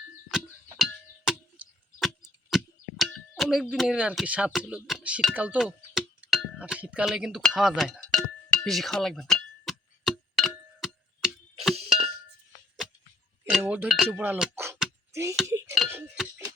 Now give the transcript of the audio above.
অনেক দিনের আর কি স্বাদ ছিল, শীতকাল তো, আর শীতকালে কিন্তু খাওয়া যায় না, বেশি খাওয়া লাগবে না। এ অধৈর্য পড়া লক্ষ্য।